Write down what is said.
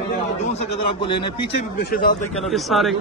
जो से कलर आपको लेने, पीछे भी शहजाद भाई कलर ये सारे।